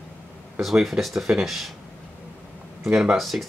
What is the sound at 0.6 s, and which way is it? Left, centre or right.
Speech, centre.